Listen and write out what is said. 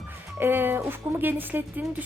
Ufkumu genişlettiğini